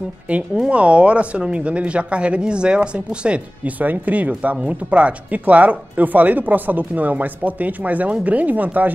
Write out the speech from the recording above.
Em uma hora, se eu não me engano, ele já carrega de 0 a 100%. Isso é incrível, tá? Muito prático. E claro, eu falei do processador que não é o mais potente, mas é uma grande vantagem.